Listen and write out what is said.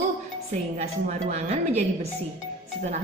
sehingga semua ruangan menjadi bersih. Setelah